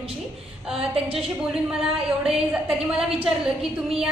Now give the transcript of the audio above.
त्यांच्याशी बोलून मला एवढे, त्यांनी मला विचारलं की तुम्ही या.